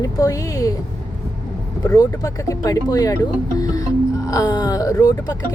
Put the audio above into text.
చనిపోయి రోడ్డు పక్కకి పడిపోయాడు. రోడ్డు పక్కకి.